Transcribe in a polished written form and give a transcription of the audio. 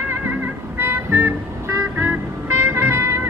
(no speech)